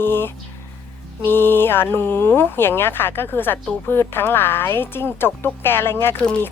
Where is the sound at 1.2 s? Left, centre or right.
Left.